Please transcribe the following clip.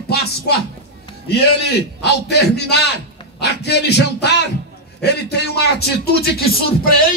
Páscoa. E ele, ao terminar aquele jantar, ele tem uma atitude que surpreende.